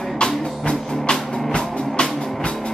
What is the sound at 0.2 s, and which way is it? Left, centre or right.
Music, left.